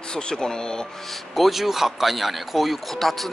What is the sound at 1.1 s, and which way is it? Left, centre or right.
A man's voice, centre.